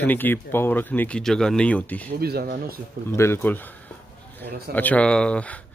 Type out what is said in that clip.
रखने की, पाँव रखने की जगह नहीं होती। वो भी ज़नानों से फुल। बिल्कुल। अच्छा।